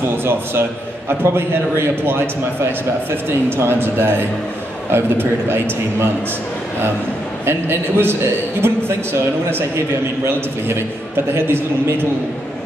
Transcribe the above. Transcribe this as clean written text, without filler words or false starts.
Falls off. So I probably had it reapplied to my face about 15 times a day over the period of 18 months. And it was, you wouldn't think so, and when I say heavy, I mean relatively heavy, but they had these little metal